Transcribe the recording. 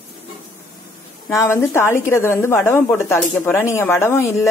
நான் வந்து தாளிக்கிறது வந்து வடகம் போட்டு தாளிக்க போறேன். நீங்க வடகம் இல்லை.